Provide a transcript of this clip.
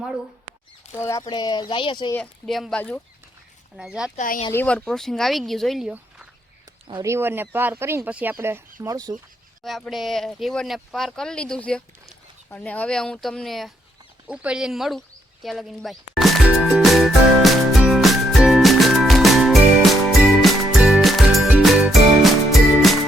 મળું. તો હવે આપણે જઈએ છીએ ડેમ બાજુ અને જાતા અહીંયા રિવર ક્રોસિંગ આવી ગયું, જોઈ લ્યો. રિવરને પાર કરીને પછી આપણે મળશું. હવે આપણે રિવરને પાર કરી લીધું છે અને હવે હું તમને ઉપર જઈને મળું, ત્યાં લગીને બાય.